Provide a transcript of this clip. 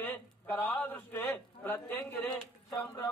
ಕರಾಳ ದೃಷ್ಟಿ ಪ್ರತ್ಯಂಗಿರಿ.